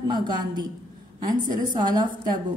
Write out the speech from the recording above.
Gandhi. Answer is all of the above.